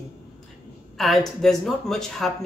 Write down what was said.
And there's not much happening.